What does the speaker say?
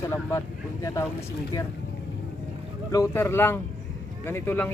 Sa lambat, yung tinatawag na sinker. Floater lang. Ganito lang.